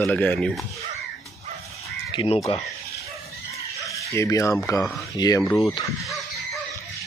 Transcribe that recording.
लगा है न्यू किन्नू का, ये भी आम का, ये अमरूद।